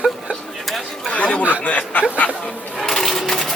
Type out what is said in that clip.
때려버렸네.